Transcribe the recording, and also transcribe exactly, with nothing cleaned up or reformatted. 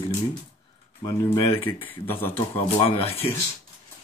Economie. Maar nu merk ik dat dat toch wel belangrijk is.